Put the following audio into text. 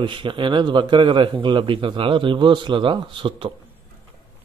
விஷயம். ஏன்னா இது வக்ர கிரகங்கள் அப்படிங்கிறதுனால ரிவர்ஸில் தான் சுற்றும்.